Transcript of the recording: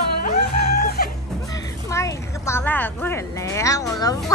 ไม่คือตอนแรกก็เห็นแล้วแล้ว